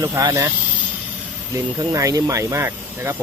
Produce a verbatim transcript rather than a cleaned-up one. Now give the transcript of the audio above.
ลูกค้านะ เลนข้างในนี่ใหม่มากนะครับ